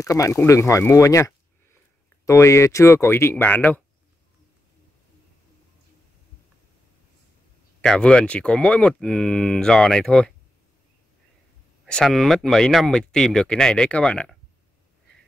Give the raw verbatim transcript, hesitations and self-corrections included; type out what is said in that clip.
Các bạn cũng đừng hỏi mua nhá. Tôi chưa có ý định bán đâu. Cả vườn chỉ có mỗi một giò này thôi. Săn mất mấy năm mới tìm được cái này đấy các bạn ạ.